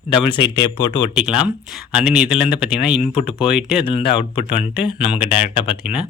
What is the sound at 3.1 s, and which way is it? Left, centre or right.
Speech, centre.